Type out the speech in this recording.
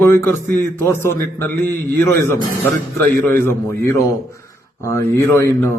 ವೈಭವೀಕರಿಸಿ ತೋರಿಸೋ ನಿಟ್ಟಿನಲ್ಲಿ ಹೀರೋಯಿಸಮ್, ದರಿದ್ರ heroism, hero heroine.